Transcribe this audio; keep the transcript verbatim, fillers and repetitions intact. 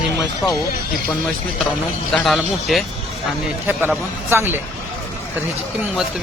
ही म्हैस पाहू. ही पण म्हैस मित्रांनो, झाडाला मोठे आहे आणि ठेप्याला पण चांगले आहे. तर ह्याची किंमत.